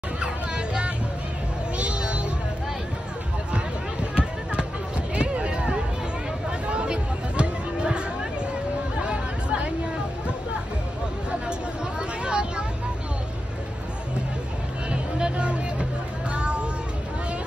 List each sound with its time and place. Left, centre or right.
0.2 s hubbub: right
1.8 s music: right
4.1 s a sound: right
6.7 s music: right
9.0 s hubbub: right
12.0 s vehicle: right
14.9 s a sound: right